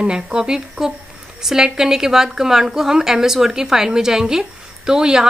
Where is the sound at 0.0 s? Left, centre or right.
Right.